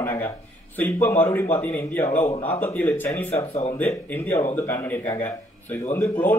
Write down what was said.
பண்ணாங்க. ஸோ இப்போ மறுபடியும் பார்த்தீங்கன்னா இந்தியாவில் ஒரு 47 சைனீஸ் ஆப்ஸை வந்து இந்தியாவில் வந்து பேன் பண்ணியிருக்காங்க. ஸோ இது வந்து குளோன்.